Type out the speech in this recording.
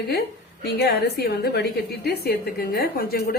பிறகு நீங்க அரிசியை வந்து வடிகட்டிட்டு சேர்த்துக்குங்க. கொஞ்சம் கூட.